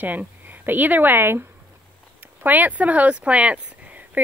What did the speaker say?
But either way, plant some host plants for